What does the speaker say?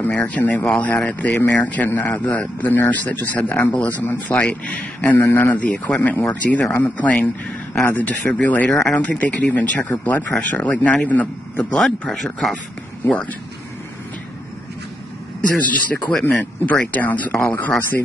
American, they've all had it. The American, the nurse that just had the embolism in flight, and then none of the equipment worked either on the plane. The defibrillator, I don't think they could even check her blood pressure. Like, not even the blood pressure cuff worked. There's just equipment breakdowns all across the